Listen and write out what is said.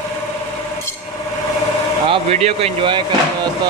आप वीडियो को एंजॉय करें दोस्तों।